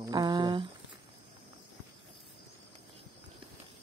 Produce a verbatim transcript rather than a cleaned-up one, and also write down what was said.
Ah.